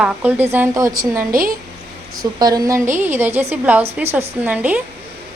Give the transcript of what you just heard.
ఆకుల డిజైన్తో వచ్చిందండి. సూపర్ ఉందండి. ఇది వచ్చేసి బ్లౌజ్ పీస్ వస్తుందండి.